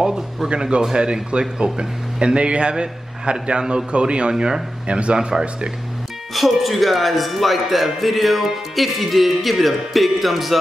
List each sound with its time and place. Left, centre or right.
0.0 s a sound: centre
0.9 s a man's voice: right
4.3 s speech: right
4.8 s a man's voice: right
6.3 s speech: centre